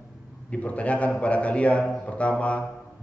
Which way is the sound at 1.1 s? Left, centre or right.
Centre.